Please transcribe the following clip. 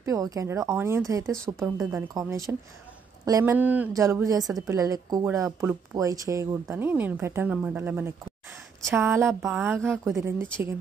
Okay అంటాడు. Onions అయితే super ఉంటుంది దాని కాంబినేషన్. లెమన్ జలుబు చేస్తుంది పిల్లలు, ఎక్కువ కూడా పులుపు అవి చేయకూడదని నేను పెట్టాను అనమాట లెమన్ ఎక్కువ. చాలా బాగా కుదిరింది చికెన్.